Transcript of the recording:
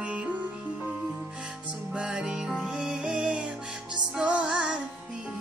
You heal, somebody you help, just know how to feel.